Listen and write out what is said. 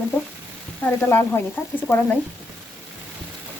তো। আর এটা লাল হয়নি, থাক, কিছু করার নাই।